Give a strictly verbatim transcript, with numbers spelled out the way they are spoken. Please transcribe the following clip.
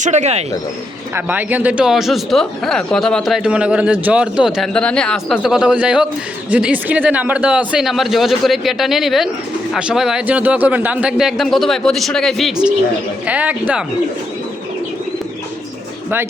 টাকায়। আর ভাই কিন্তু একটু অসুস্থ, হ্যাঁ, কথাবার্তা একটু মনে করেন যে জ্বর তো ধ্যান নিয়ে আস্তে আস্তে কথা বলে। যাই হোক, যদি স্ক্রিনে যে নাম্বার দেওয়া আছে এই নাম্বার যোগাযোগ করে এই পেয়ারটা নিয়ে নেবেন। আর সবাই ভাইয়ের জন্য দোয়া করবেন। দাম থাকবে একদম কত ভাই? পঁচিশশো টাকায় ফিক্সড। হ্যাঁ ভাই। একদম ভাই।